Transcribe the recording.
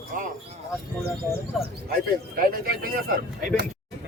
అయిపోయింది, టైం అయితే అయిపోయింది సార్. అయిపోయింది.